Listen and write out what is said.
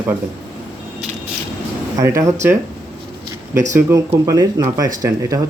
পারবেন। আর এটা হচ্ছে বেক্সিমকো কোম্পানির নাপা এক্সটেন্ড, এটা।